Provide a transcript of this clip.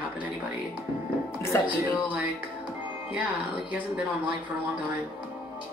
Happen to anybody. I just Except Dee Dee. feel like, yeah, like he hasn't been online for a long time.